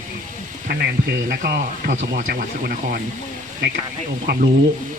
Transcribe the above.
ท่านนายอำเภอและก็ทสมจังหวัดสกลนคร ในการให้องค์ความรู้